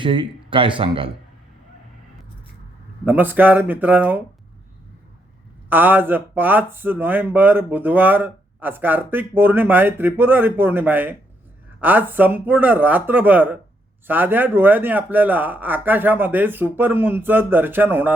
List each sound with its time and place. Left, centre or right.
0.0 s speech: centre
3.0 s speech: centre
5.6 s speech: centre